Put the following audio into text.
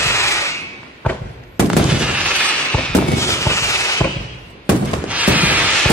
(no speech)